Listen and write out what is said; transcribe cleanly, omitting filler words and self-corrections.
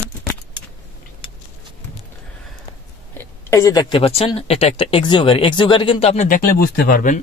এই যে দেখতে পাচ্ছেন, এটা একটা এক্সিও গাড়ি। এক্সিও গাড়ি কিন্তু আপনি দেখলে বুঝতে পারবেন।